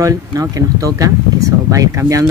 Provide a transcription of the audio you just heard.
Rol, ¿no?, que nos toca, que eso va a ir cambiando.